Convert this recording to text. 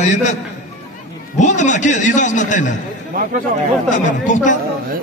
Endi bo'ldimi? Kel, e'zozini tayla. To'xta, mana, to'xta.